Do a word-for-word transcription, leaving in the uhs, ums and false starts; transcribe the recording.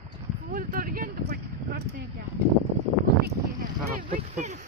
फूल तोड़िए ना तो करते हैं क्या? फूल देखिए है। हाँ, फूल।